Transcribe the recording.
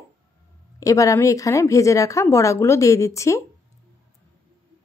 এবার আমি এখানে ভেজে রাখা বড়াগুলো দিয়ে দিচ্ছি।